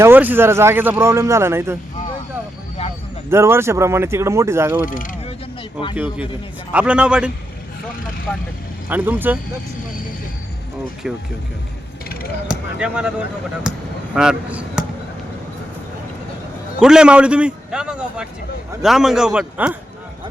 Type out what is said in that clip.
या वर्षी जरा जागेचा प्रॉब्लेम झाला ना इथं. दरवर्षाप्रमाणे तिकडे मोठी जागा होती. Okay okay okay आपलं नाव पाटील? आणि तुमचं? Okay okay okay okay. हां, कुठले माऊली तुम्ही? धामणगाव पाट. हां.